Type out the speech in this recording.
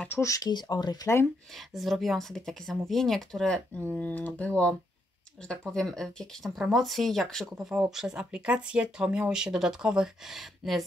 Paczuszki z Oriflame. Zrobiłam sobie takie zamówienie, które było, że tak powiem, w jakiejś tam promocji. Jak się kupowało przez aplikację, to miało się dodatkowych